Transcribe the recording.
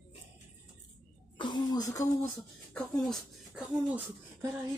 Calma, moço, calma, moço, calma, moço, calma, moço. Peraí.